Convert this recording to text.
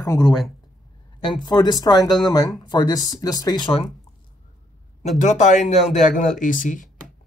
Congruent. And for this triangle naman, for this illustration, nag-draw tayo ng diagonal AC.